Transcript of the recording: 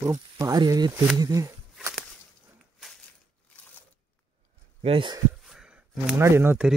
ஒரு பாரியாகவே தெரியுது கைஸ். இங்கே முன்னாடி என்ன தெரியுது.